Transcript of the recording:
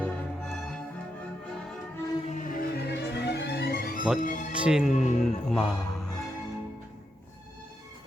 멋진 음악.